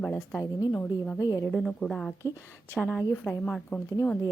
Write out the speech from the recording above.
ಬಳಸ್ತಾ ಇದ್ದೀನಿ. ನೋಡಿ, ಇವಾಗ ಎರಡನ್ನೂ ಕೂಡ ಹಾಕಿ ಚೆನ್ನಾಗಿ ಫ್ರೈ ಮಾಡ್ಕೊತೀನಿ. ಒಂದು.